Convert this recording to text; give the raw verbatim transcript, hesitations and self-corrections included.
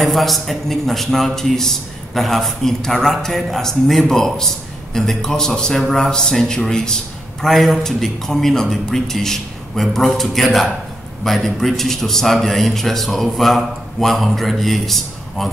Diverse ethnic nationalities that have interacted as neighbors in the course of several centuries prior to the coming of the British were brought together by the British to serve their interests for over one hundred years.